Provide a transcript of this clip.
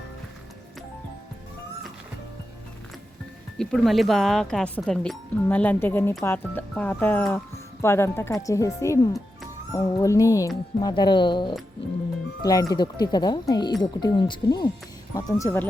ఇప్పుడు మళ్ళీ బాగా కాస్తుందండి. మళ్ళీ అంతేగాని పాత పాత పాదంతా కట్ చేసేసి only mother plant ఇది ఒకటి కదా, ఇది ఒకటి ఉంచుకుని మొత్తం చివర్లో.